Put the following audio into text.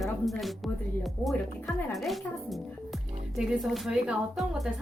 여러분들에게 보여드리려고 이렇게 카메라를 켜봤습니다. 네, 그래서 저희가 어떤 것들